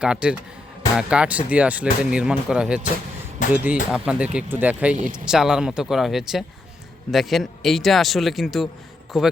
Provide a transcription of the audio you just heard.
কাঠ দিয়ে আসলে এটা নির্মাণ করা হয়েছে। যদি আপনাদেরকে একটু দেখাই, এটি চালার মতো করা হয়েছে। দেখেন, এইটা আসলে কিন্তু খুব।